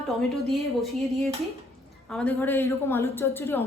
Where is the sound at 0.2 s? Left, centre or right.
Centre.